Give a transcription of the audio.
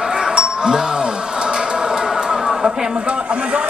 No. Okay, I'm gonna go.